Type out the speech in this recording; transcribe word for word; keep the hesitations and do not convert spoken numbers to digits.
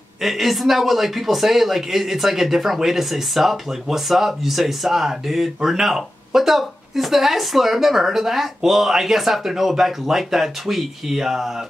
Isn't that what like people say? Like it, it's like a different way to say sup? Like what's up? You say sa, dude. Or no. What the is the S slur? I've never heard of that. Well, I guess after Noah Beck liked that tweet, he uh,